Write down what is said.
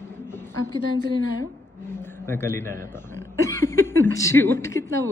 आप कितना दिन से नहीं नहाए हो? मैं कल ही नहाया था। झूठ कितना।